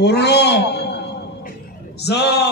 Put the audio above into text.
कोरणो। ज।